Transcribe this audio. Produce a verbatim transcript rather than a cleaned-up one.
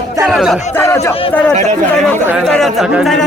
চার হাজার, চার হাজার, চার হাজার, চার হাজার, চার হাজার।